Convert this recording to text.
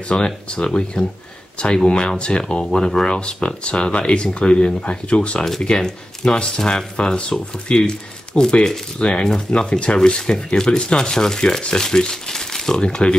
On it so that we can table mount it or whatever else, but that is included in the package also. Again, nice to have sort of a few, albeit, you know, nothing terribly significant, but it's nice to have a few accessories sort of included.